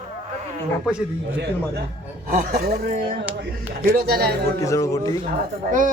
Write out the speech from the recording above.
वापस येते झुकेल मारली. गोटी जवळ गोटी.